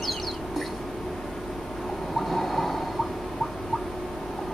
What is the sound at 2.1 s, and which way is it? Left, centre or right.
Train, centre.